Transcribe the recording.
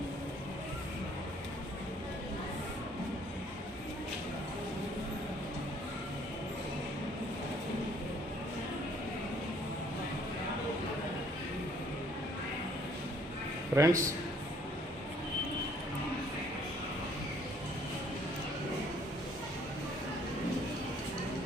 Friends.